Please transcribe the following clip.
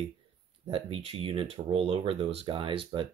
That Vici unit to roll over those guys, but